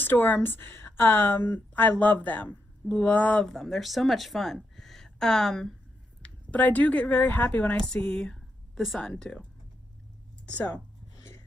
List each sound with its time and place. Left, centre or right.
0.0 s a woman's voice: left
3.4 s speech: centre
6.2 s speech: centre
7.8 s a sound: centre
9.0 s speech: centre